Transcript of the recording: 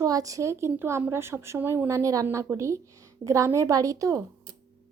আছে, কিন্তু আমরা সবসময় উনানে রান্না করি, গ্রামে বাড়ি তো।